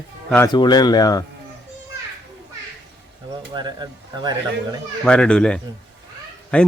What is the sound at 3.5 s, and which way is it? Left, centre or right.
Speech, centre.